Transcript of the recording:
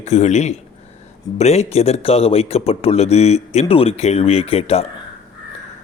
பிரேக்குகளில் break எதற்காக வைக்கப்பட்டுள்ளது என்று ஒரு கேள்வியை கேட்டார்.